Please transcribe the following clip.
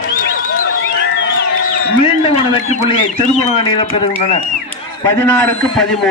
மீண்டும் ஒரு வெற்றி புள்ளியை திருமுருகன் அணியினர் பெறுகின்றனர். 16-13.